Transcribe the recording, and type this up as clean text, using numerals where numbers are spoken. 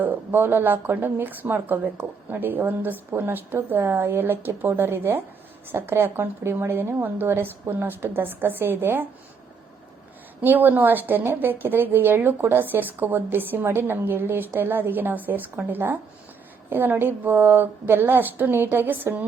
ಬೌಲಲ್ಲಿ ಹಾಕ್ಕೊಂಡು ಮಿಕ್ಸ್ ಮಾಡ್ಕೋಬೇಕು. ನೋಡಿ, ಒಂದು ಸ್ಪೂನಷ್ಟು ಏಲಕ್ಕಿ ಪೌಡರ್ ಇದೆ, ಸಕ್ಕರೆ ಹಾಕ್ಕೊಂಡು ಪುಡಿ ಮಾಡಿದ್ದೀನಿ. 1.5 ಸ್ಪೂನಷ್ಟು ಗಸಗಸೆ ಇದೆ. ನೀವು ಅಷ್ಟೇ ಬೇಕಿದ್ರೆ ಈಗ ಎಳ್ಳು ಕೂಡ ಸೇರಿಸ್ಕೋಬೋದು ಬಿಸಿ ಮಾಡಿ. ನಮಗೆ ಎಳ್ಳು ಇಷ್ಟ ಇಲ್ಲ, ಅದಕ್ಕೆ ನಾವು ಸೇರಿಸ್ಕೊಂಡಿಲ್ಲ. ಈಗ ನೋಡಿ, ಬೆಲ್ಲ ಅಷ್ಟು ನೀಟಾಗಿ ಸಣ್ಣ.